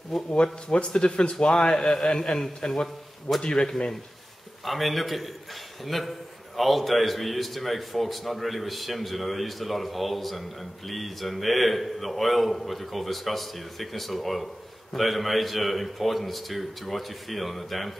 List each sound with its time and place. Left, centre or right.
0.1 s a man's voice: centre
0.8 s speech: left
1.7 s a man's voice: centre
3.3 s a man's voice: left
4.6 s a man's voice: centre